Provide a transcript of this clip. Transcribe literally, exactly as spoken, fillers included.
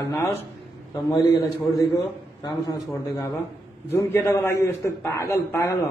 नआओस् र मैले यसलाई छोडिदिएको, राम्रोसँग छोडिदिएको। अब जुन केटाको लागि यस्तो पागल पागल।